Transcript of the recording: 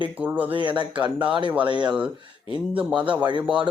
கொள்வது என கண்ணாடி வளையல் இந்து மத வழிபாடு.